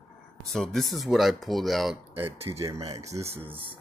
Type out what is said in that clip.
So this is what I pulled out at TJ Maxx. This is